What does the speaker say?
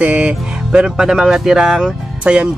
Meron pa namang natirang Siam.